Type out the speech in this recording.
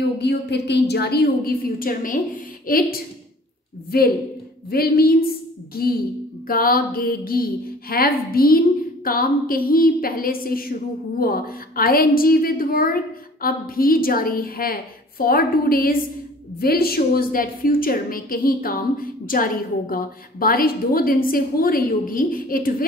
होगी और फिर कहीं जारी होगी फ्यूचर में। It will, will means गी, गा, गे, गी। Have been काम कहीं पहले से शुरू हुआ। ING with work अब भी जारी है। For 2 days will shows that future में कहीं काम जारी होगा। बारिश 2 दिन से हो रही होगी। It will।